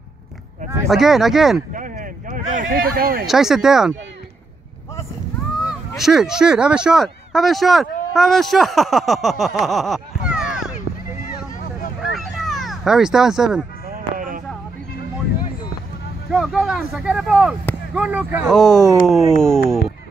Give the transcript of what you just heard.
That's it. Again, again. Go, hand. Go, go. Keep it going. Chase it down. Shoot, shoot. Have a shot. Have a shot. Have a shot. Harry's down 7. Go, go, Hamza. Get the ball. Good, Luca. Oh.